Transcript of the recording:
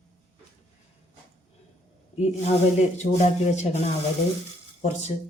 ഈ അവൽ ചൂടാക്കി വെച്ചേക്കണ അവൽ കുറച്ച്.